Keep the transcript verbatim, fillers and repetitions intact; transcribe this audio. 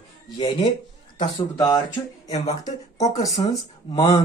यानी तसरुफदार अमि वक्त कोकर सज मांग।